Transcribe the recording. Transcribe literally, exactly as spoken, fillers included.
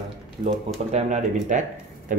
lột một con tem ra để mình test.